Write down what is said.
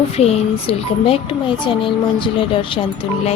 Friends, welcome back to my channel Manjula dot Santanu.